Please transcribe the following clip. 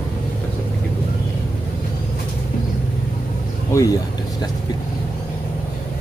Sudah sedikit. Oh iya, sudah sedikit.